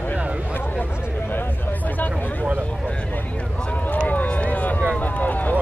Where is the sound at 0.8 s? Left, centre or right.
Left.